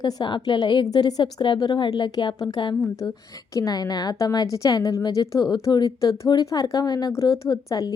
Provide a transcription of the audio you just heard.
कसं आपल्याला एक जरी सबस्क्रायबर वाढला की आपण काय म्हणतो की नाही नाही, आता माझ्या चॅनल म्हणजे थोडीफार का होईना ग्रोथ होत चालली.